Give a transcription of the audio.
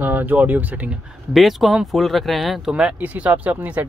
जो ऑडियो की सेटिंग है। बेस को हम फुल रख रहे हैं, तो मैं इस हिसाब से अपनी सेटिंग।